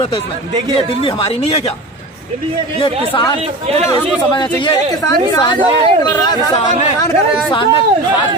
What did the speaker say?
है इसमें। देखिए, दिल्ली हमारी नहीं है क्या? ये किसान, ये देश को समझना चाहिए। किसान ने खाद।